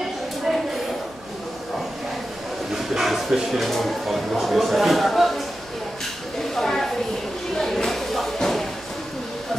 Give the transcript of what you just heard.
Especially.